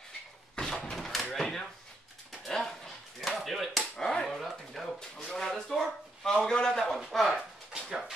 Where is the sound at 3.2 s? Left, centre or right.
Centre.